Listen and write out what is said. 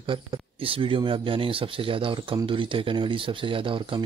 पर। इस वीडियो में आप जानेंगे सबसे ज़्यादा और कम दूरी तय करने वाली, सबसे ज़्यादा और कम।